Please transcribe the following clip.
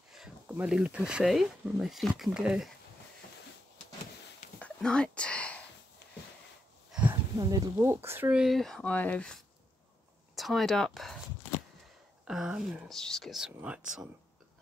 Got my little buffet where my feet can go at night. My little walk through. I've tied up, let's just get some lights on.